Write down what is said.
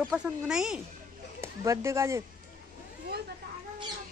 पसंद नहीं बर्थडे का जे।